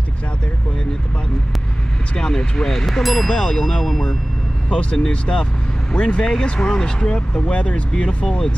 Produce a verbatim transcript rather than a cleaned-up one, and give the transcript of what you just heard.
Sticks out there, go ahead and hit the button. It's down there, it's red. Hit the little bell, you'll know when we're posting new stuff. We're in Vegas, we're on the Strip. The weather is beautiful. It's